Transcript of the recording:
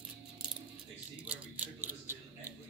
They see where we triple distill every